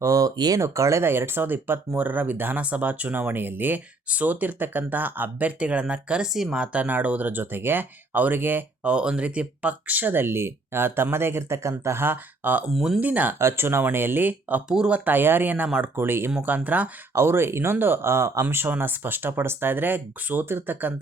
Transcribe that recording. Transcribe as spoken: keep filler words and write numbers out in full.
ಏನು ಕಳೆದ ಎರಡು ಸಾವಿರದ ಇಪ್ಪತ್ತ್ಮೂರರ ವಿಧಾನಸಭಾ ಚುನಾವಣೆಯಲ್ಲಿ ಸೋತಿರ್ತಕ್ಕಂತಹ ಅಭ್ಯರ್ಥಿಗಳನ್ನು ಕರೆಸಿ ಮಾತನಾಡುವುದರ ಜೊತೆಗೆ ಅವರಿಗೆ ಒಂದು ರೀತಿ ಪಕ್ಷದಲ್ಲಿ ತಮ್ಮದೇ ಆಗಿರ್ತಕ್ಕಂತಹ ಮುಂದಿನ ಚುನಾವಣೆಯಲ್ಲಿ ಪೂರ್ವ ತಯಾರಿಯನ್ನು ಮಾಡ್ಕೊಳ್ಳಿ. ಈ ಮುಖಾಂತರ ಅವರು ಇನ್ನೊಂದು ಅಂಶವನ್ನು ಸ್ಪಷ್ಟಪಡಿಸ್ತಾ ಇದ್ದರೆ, ಸೋತಿರ್ತಕ್ಕಂಥ.